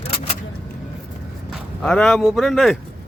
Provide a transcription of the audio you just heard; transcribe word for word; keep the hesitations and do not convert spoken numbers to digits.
ആരാ മൂപ്പരുണ്ടേ?